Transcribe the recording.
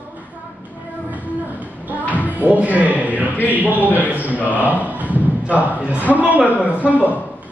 오케이, 이렇게 2번 보드 하겠습니다. 자, 이제 3번 갈 거예요. 3번.